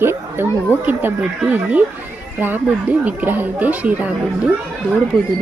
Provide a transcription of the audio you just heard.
ನಾವು ಹೋಗೋಕ್ಕಿಂತ ಮೊದಲು ಇಲ್ಲಿ ರಾಮಂದು ವಿಗ್ರಹ ಇದೆ, ಶ್ರೀರಾಮಂದು ನೋಡ್ಬೋದು.